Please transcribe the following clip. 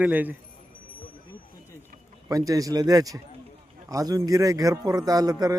द्यायचे 85ला द्यायचे. अजून गिराईक घर परत आलं तर.